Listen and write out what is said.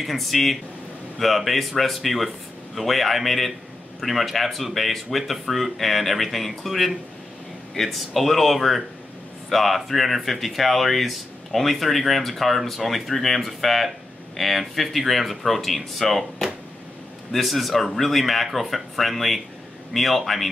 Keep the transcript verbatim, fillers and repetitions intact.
You can see the base recipe with the way I made it, pretty much absolute base with the fruit and everything included. It's a little over uh, three hundred fifty calories, only thirty grams of carbs, only three grams of fat, and fifty grams of protein. So this is a really macro friendly meal. I mean,